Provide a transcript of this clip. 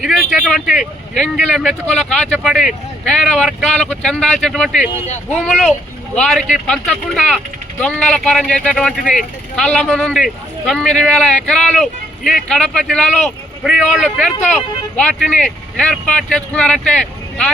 విధించేటువంటి ఎంగిల మెతుకుల కాచపడి పేద వర్గాలకు చెందాల్సినటువంటి భూములు వారికి పంచకుండా దొంగల పరం చేసేటువంటిది కళ్ళ నుండి 9,000 ఎకరాలు ఈ కడప జిల్లాలో ఫ్రీహోల్డ్ పేరుతో వాటిని ఏర్పాటు చేసుకున్నారంటే.